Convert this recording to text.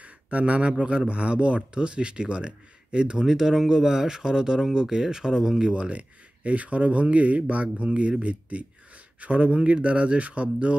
তা নানা প্রকার ভাব ও অর্থ সৃষ্টি করে। এই ধ্বনি তরঙ্গ বা স্বরতরঙ্গকে স্বরভঙ্গি বলে। এই স্বরভঙ্গি বাকভঙ্গির ভিত্তি। স্বরভঙ্গির দ্বারা যে শব্দ